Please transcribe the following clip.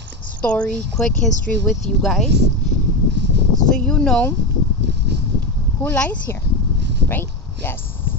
story, quick history with you guys, so you know who lies here, right? Yes.